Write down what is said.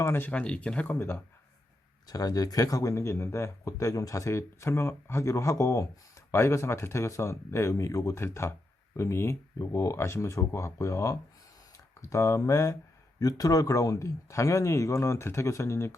설명하는 시간이 있긴 할 겁니다. 제가 이제 계획하고 있는 게 있는데 그때 좀 자세히 설명하기로 하고, Y결선과 델타 결선의 의미, 요거 델타 의미 요거 아시면 좋을 것 같고요. 그 다음에 neutral grounding, 당연히 이거는 델타 결선이니까.